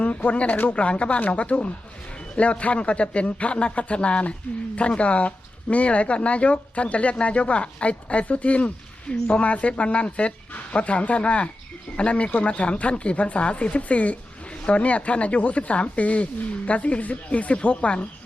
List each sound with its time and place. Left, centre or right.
0.0 s speech: left
0.8 s speech: left